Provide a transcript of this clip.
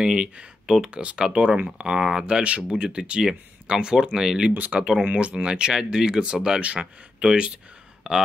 Тот, с которым дальше будет идти комфортно, либо с которым можно начать двигаться дальше. То есть